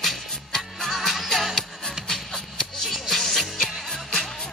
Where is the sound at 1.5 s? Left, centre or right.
Centre.